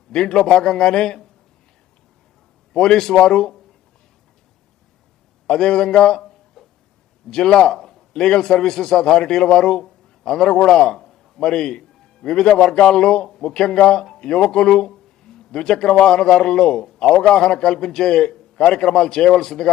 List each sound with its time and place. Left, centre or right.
0.1 s speech: centre
2.7 s speech: centre
5.5 s a sound: centre
7.3 s a man's voice: centre
10.9 s a sound: centre
11.3 s a man's voice: centre